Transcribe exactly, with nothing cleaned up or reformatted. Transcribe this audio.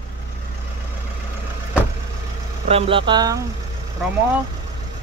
Rem belakang, tromol.